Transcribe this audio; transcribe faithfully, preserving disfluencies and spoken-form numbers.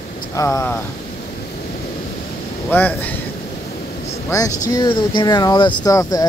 Uh, last year that we came down, all that stuff that.